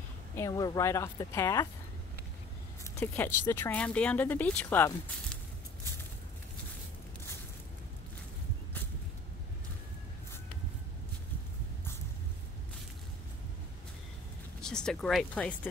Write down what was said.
And we're right off the path to catch the tram down to the beach club. Just a great place to